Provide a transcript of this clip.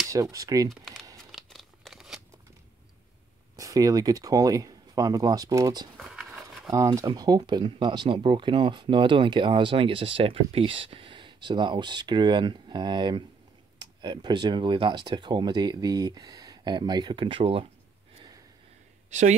Cilkscreen. Fairly good quality fiberglass board, and I'm hoping that's not broken off. No, I don't think it has. I think it's a separate piece, so that'll screw in. Presumably that's to accommodate the microcontroller. So